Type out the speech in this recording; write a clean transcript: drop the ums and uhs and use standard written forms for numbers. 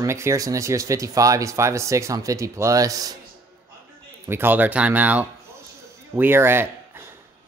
McPherson this year is 55. He's 5 of 6 on 50 plus. We called our timeout. We are at